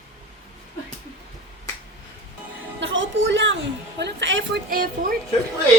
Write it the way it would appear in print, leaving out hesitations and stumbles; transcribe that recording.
Nakaupo lang. Walang ka-effort-effort. Siyempre.